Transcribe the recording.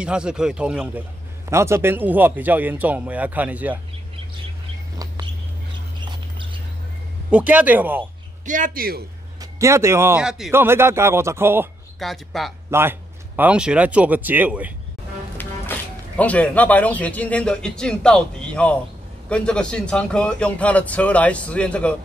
它是可以通用的。然后这边雾化比较严重，我们来看一下。有惊到无？惊到，惊到吼！惊到。敢有欲共加50块？加100。来，白同学来做个结尾。同学，那白同学今天的一镜到底吼，跟这个信昌科用他的车来实验这个。